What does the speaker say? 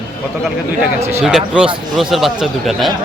গতকালকে দুইটা কিনছি। দুইটা ক্রসের বাচ্চা দুইটা না?